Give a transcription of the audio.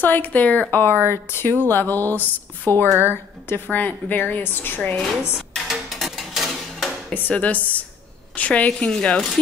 Looks like there are two levels for different various trays. So this tray can go